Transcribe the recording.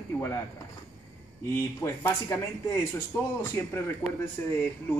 Igual a atrás. Y pues básicamente eso es todo. Siempre recuérdense de